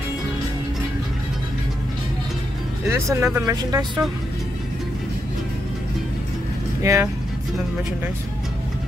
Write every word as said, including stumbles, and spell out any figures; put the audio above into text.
Is this another merchandise store? Yeah, it's another merchandise.